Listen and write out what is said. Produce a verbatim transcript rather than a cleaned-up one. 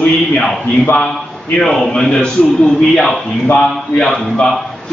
以秒平方，因为我们的速度 v 要平方，v 要平方。